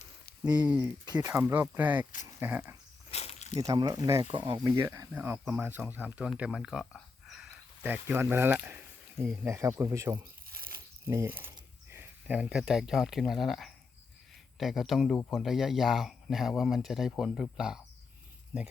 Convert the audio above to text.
นี่ที่ทำรอบแรกนะฮะ ที่ทำรอบแรกก็ออกไม่เยอะนะออกประมาณ 2-3 ต้น แต่มันก็ แตกยอดมาแล้วล่ะ นี่นะครับคุณผู้ชม นี่ แต่มันก็แตกยอดขึ้นมาแล้วล่ะ แต่ก็ต้องดูผลระยะยาวนะฮะว่ามันจะได้ผลหรือเปล่า